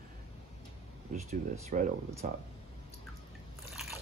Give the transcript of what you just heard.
Just do this right over the top.